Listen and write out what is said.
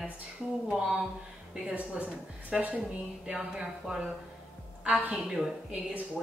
That's too long because listen, especially me down here in Florida, I can't do it. It gets